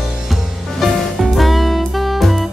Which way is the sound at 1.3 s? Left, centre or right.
Centre.